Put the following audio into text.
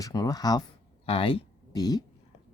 করবো half I P.